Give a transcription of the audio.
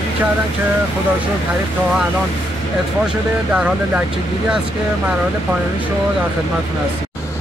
کردن که خدا رو شکر حریق تا الان اطفا شده، در حال لکه‌گیری است که مراحل پایانی شو در خدمتتون هستیم.